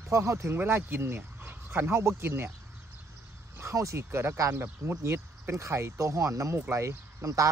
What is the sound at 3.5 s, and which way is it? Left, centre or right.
Speech, right.